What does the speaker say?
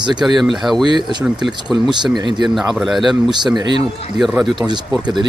زكريا ملحاوي، شنو يمكن لك تقول للمستمعين ديالنا عبر العالم، المستمعين ديال راديو طنجة سبور كذلك؟